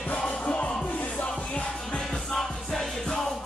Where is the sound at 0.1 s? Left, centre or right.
Left.